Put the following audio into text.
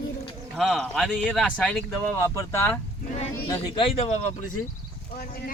હા, અને એ રાસાયણિક દવા વાપરતા નથી. કઈ દવા વાપરે છે?